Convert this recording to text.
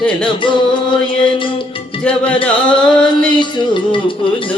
తెలబోయెను జవరాలి చూపులు.